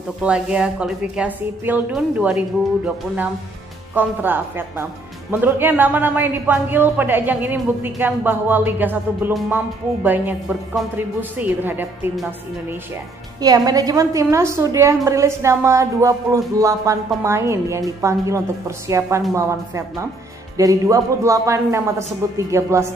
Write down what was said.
Untuk laga kualifikasi Pildun 2026 kontra Vietnam. Menurutnya, nama-nama yang dipanggil pada ajang ini membuktikan bahwa Liga 1 belum mampu banyak berkontribusi terhadap timnas Indonesia. Ya, manajemen timnas sudah merilis nama 28 pemain yang dipanggil untuk persiapan melawan Vietnam. Dari 28 nama tersebut, 13